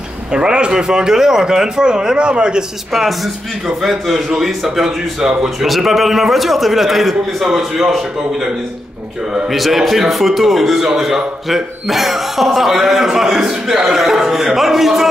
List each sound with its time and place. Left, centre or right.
0.3 s a man's voice: right
2.9 s a man's voice: centre
9.5 s a man's voice: centre